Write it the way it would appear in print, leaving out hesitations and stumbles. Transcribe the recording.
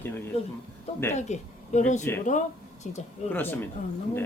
여기 똑딱이 이런 식으로 진짜 요렇게. 그렇습니다. 너무. 네.